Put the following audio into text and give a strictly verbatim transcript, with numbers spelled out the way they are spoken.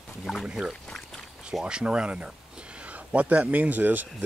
You can even hear it sloshing around in there. What that means is